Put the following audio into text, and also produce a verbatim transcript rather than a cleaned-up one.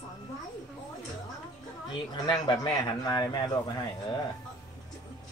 อีกนั่งแบบแม่หันมาเลยแม่ลวกมาให้ เออ